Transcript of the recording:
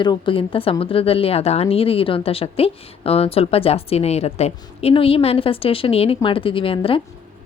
ಉಪ್ಪಿಗಿಂತ ಸಮುದ್ರದಲ್ಲಿ ಅದು ಆ ನೀರಿಗಿರುವಂಥ ಶಕ್ತಿ ಸ್ವಲ್ಪ ಜಾಸ್ತಿನೇ ಇರುತ್ತೆ. ಇನ್ನು ಈ ಮ್ಯಾನಿಫೆಸ್ಟೇಷನ್ ಏನಕ್ಕೆ ಮಾಡ್ತಿದ್ದೀವಿ ಅಂದರೆ,